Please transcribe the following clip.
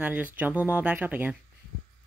I just jumble them all back up again.